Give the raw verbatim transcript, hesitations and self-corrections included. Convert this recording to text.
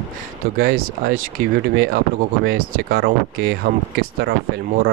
तो गाइस, आज की वीडियो में आप लोगों को मैं सिखा रहा हूँ कि हम किस तरह फिल्मोरा।